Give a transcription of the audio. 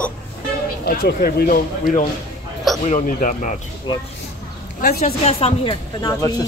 That's okay. We don't need that much. Let's just get some here, but not to eat.